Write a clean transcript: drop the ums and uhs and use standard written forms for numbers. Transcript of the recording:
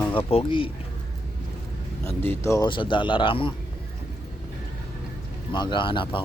Mga kapogi, nandito ako sa Dollarama. Maghahanap ako.